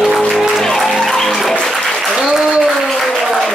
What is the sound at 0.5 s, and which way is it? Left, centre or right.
Music, centre.